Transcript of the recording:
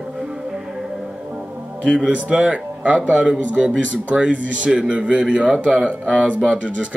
Keep it a stack. I thought it was gonna be some crazy shit in the video. I thought I was about to just